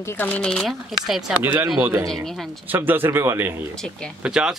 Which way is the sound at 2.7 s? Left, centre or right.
Right.